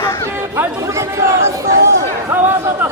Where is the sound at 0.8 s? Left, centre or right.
Right.